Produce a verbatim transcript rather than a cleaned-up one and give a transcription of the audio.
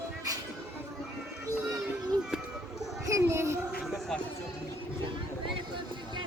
Ne?